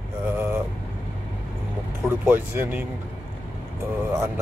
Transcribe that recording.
Food poisoning.